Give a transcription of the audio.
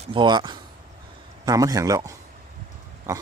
เพราะว่า น้ำมันแห้งแล้ว